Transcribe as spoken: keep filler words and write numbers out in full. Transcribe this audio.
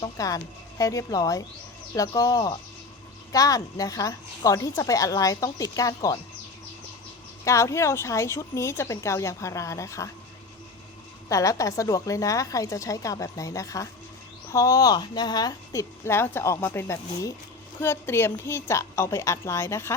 ต้องการให้เรียบร้อย แล้วก็ ก้านนะคะ ก่อนที่จะไปอัดลายต้องติดก้านก่อน กาวที่เราใช้ชุดนี้จะเป็นกาวยางพารานะคะ แต่แล้วแต่สะดวกเลยนะ ใครจะใช้กาวแบบไหนนะคะ พอนะคะ ติดแล้วจะออกมาเป็นแบบนี้ เพื่อเตรียมที่จะเอาไปอัดลายนะคะ